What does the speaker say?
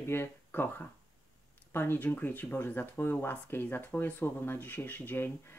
Kocha. Panie, dziękuję Ci, Boże, za Twoją łaskę i za Twoje słowo na dzisiejszy dzień.